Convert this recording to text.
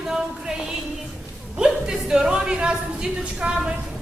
На Україні. Будьте здорові разом з діточками.